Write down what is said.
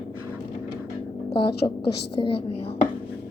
Daha çok gösteremiyor.